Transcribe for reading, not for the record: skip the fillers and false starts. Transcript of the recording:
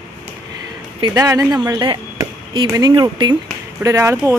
അപ്പം ഇതാണ് നമ്മളുടെ ഈവനിങ് റുട്ടീൻ. ഇവിടെ ഒരാൾ പോകുന്നു.